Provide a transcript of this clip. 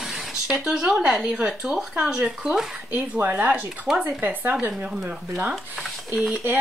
Je fais toujours les retours quand je coupe et voilà, j'ai trois épaisseurs de murmure blanc et